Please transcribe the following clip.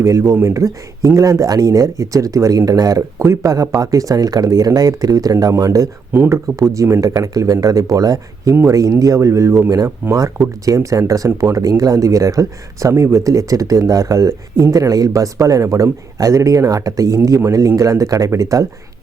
வெல்வோம் என்று இங்கிலாந்து அணியினர் எச்சரித்து வருகின்றனர். குறிப்பாக பாகிஸ்தானில் கடந்த 2022ஆம் ஆண்டு 3-0 என்ற கணக்கில் வென்றதைப் போல இம்முறை இந்தியாவில் வெல்வோம் என மார்க் வுட், ஜேம்ஸ் ஆண்டர்சன் போன்ற இங்கிலாந்து வீரர்கள் சமீபத்தில் எச்சரித்திருந்தார்கள். இந்த நிலையில் பஸ்பால் எனப்படும் அதிரடியான ஆட்டத்தை இந்திய மண்ணில் இங்கிலாந்து கடைபிடித்தால்